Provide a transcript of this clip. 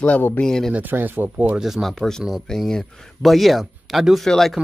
Level being in the transfer portal, just my personal opinion. But yeah, I do feel like